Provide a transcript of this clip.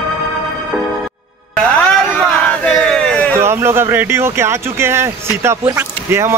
तो हम लोग अब रेडी होके आ चुके हैं सीतापुर। ये हम।